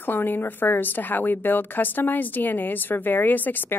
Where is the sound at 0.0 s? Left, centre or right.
Left.